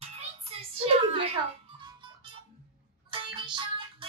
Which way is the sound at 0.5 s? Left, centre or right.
Centre.